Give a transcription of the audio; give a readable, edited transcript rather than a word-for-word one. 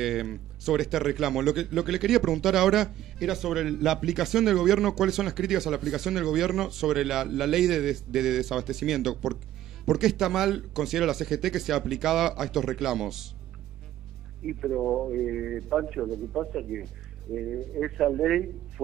Sobre este reclamo. Lo que le quería preguntar ahora era sobre la aplicación del gobierno, cuáles son las críticas a la aplicación del gobierno sobre la ley de desabastecimiento. ¿Por qué está mal, considera la CGT, que sea aplicada a estos reclamos? Y pero, Pancho, lo que pasa es que esa ley